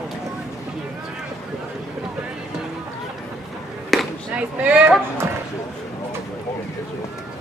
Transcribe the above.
Nice bird.